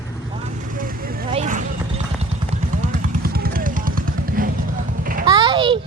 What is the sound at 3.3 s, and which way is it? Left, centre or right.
Music, right.